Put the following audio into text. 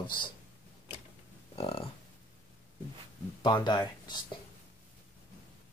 Bandai. Just.